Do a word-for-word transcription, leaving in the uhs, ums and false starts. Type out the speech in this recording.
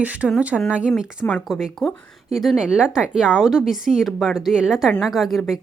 ಇಷ್ಟನ್ನು ಚೆನ್ನಾಗಿ ಮಿಕ್ಸ್ ಮಾಡ್ಕೋಬೇಕು. ಇದನ್ನೆಲ್ಲ ತ ಯಾವುದು ಬಿಸಿ ಇರಬಾರ್ದು, ಎಲ್ಲ ತಣ್ಣಗಾಗಿರಬೇಕು.